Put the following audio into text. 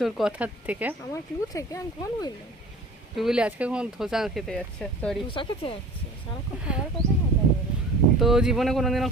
তোর কথার থেকে। আমার ক্লু থেকে আমি কখন বললাম? তুই বলি আজকে কোন ধোসা খেতে যাচ্ছে, সরি। ধোসা খেতে যাচ্ছে, সারাক্ষণ খাওয়ার কথা মাথায় বেরোয়। তো জীবনে কোনোদিনও।